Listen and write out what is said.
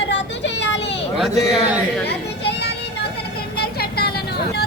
రద్దు చేయాలి, రద్దు చేయాలి నూతన క్రిమినల్ చట్టాలను.